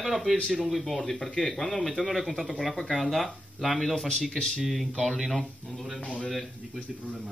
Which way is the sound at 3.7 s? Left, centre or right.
Centre.